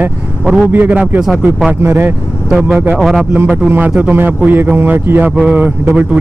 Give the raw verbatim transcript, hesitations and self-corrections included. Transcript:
और वो भी अगर आपके साथ कोई पार्टनर है तब, और आप लंबा टूर मारते हो तो मैं आपको ये कहूँगा कि आप डबल टूर।